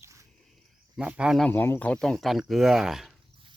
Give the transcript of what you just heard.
มะพร้าวน้ำหอมเขาต้องการเกลือ